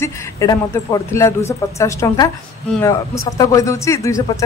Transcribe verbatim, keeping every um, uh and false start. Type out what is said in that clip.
ଏଇଟା ମୋତେ ପଡ଼ିଥିଲା ଦୁଇଶହ ପଚାଶ ଟଙ୍କା। ମୁଁ ସତ କହିଦେଉଛି, ଦୁଇଶହ ପଚାଶ।